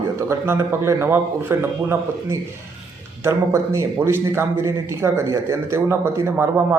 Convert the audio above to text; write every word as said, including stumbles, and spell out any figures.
હતો. ઘટનાને પગલે નવાબ ઉર્ફે નબ્બુના પત્ની ધર્મપત્નીએ પોલીસની કામગીરીની ટીકા કરી હતી અને તેઓના પતિને મારવામાં.